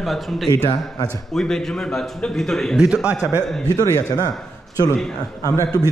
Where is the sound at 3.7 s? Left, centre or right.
Left.